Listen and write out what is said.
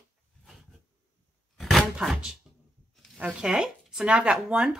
And punch. Okay, so now I've got one